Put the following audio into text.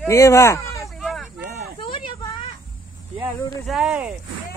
Iya, Pak. Suwun ya, Pak. Ya, lurus ae.